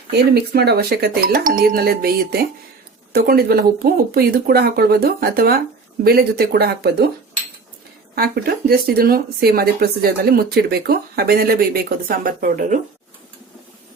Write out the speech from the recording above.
ಏನು ಮಿಕ್ಸ್ ಮಾಡೋ ಅವಶ್ಯಕತೆ ಇಲ್ಲ, ನೀರಿನಲ್ಲೇ ಬೇಯುತ್ತೆ. ತಗೊಂಡಿದ್ವಲ್ಲ ಉಪ್ಪು, ಉಪ್ಪು ಇದು ಕೂಡ ಹಾಕೊಳ್ಬೋದು ಅಥವಾ ಬೇಳೆ ಜೊತೆ ಕೂಡ ಹಾಕ್ಬೋದು. ಹಾಕ್ಬಿಟ್ಟು ಜಸ್ಟ್ ಇದನ್ನು ಸೇಮ್ ಅದೇ ಪ್ರೊಸೀಜರ್ನಲ್ಲಿ ಮುಚ್ಚಿಡಬೇಕು. ಹಬೆನಲ್ಲೇ ಬೇಯಬೇಕು ಅದು ಸಾಂಬಾರ್ ಪೌಡರು.